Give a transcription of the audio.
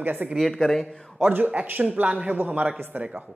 कैसे क्रिएट करें और जो एक्शन प्लान है वो हमारा किस तरह का हो।